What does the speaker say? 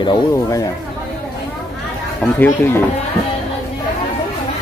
Đủ luôn cả nhà, không thiếu thứ gì.